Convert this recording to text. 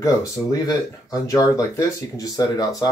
Go. So leave it unjarred like this. You can just set it outside.